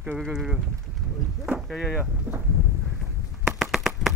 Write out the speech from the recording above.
Go, go, go, go, go. Yeah.